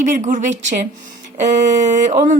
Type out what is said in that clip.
Bir gurbetçi. Onun